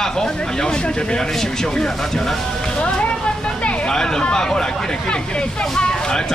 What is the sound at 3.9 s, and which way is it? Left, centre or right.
Speech, centre.